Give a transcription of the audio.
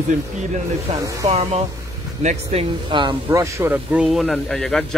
Impeding on the transformer. Next thing, brush would have grown and you got.